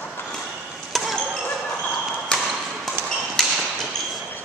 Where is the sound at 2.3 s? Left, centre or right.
Centre.